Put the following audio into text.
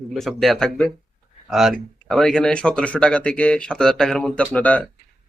এগুলো সব দেয়া থাকবে। আর আমার এখানে 1700 টাকা থেকে 7000 টাকার মধ্যে আপনারা।